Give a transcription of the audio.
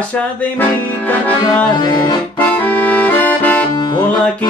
Lasciatemi cantare con la.